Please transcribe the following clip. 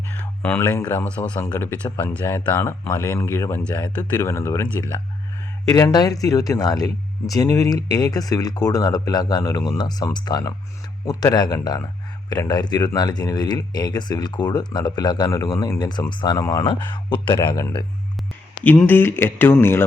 Online ഗ്രാമസഭ സംഘടിപ്പിച്ച പഞ്ചായത്താണ് മലയൻകീഴ് പഞ്ചായത്ത്, തിരുവനന്തപുരം ജില്ല. 2024-ൽ ജനുവരിയിൽ ഏക സിവിൽ കോഡ് നടപ്പിലാക്കാനൊരുങ്ങുന്ന സംസ്ഥാനം ഉത്തരാഖണ്ഡാണ്. 2024 ജനുവരിയിൽ ഏക സിവിൽ കോഡ് നടപ്പിലാക്കാനൊരുങ്ങുന്ന ഇന്ത്യൻ സംസ്ഥാനമാണ് ഉത്തരാഖണ്ഡ്. ഇന്ത്യയിൽ ഏറ്റവും നീളം